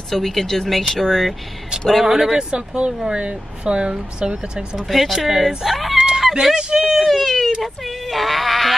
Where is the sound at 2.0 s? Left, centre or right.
Centre.